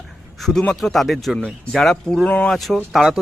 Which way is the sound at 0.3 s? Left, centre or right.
Centre.